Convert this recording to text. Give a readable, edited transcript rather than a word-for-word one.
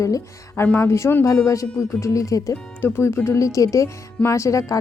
আর মা ভীষণ ভালোবাসে পুঁই পুটুলি খেতে। তো পুঁই পুটুলি কেটে মা সেটা।